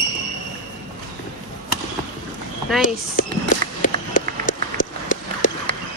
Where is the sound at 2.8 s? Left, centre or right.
Left.